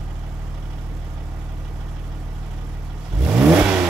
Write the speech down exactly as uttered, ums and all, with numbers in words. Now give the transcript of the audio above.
(no speech)